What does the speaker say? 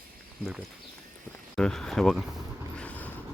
भेटूयात. तर हे बघा.